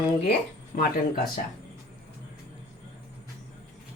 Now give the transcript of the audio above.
সঙ্গে মাটন কষা।